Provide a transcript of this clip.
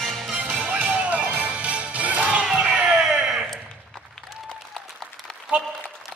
はっ。